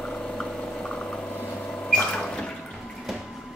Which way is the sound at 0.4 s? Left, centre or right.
Centre.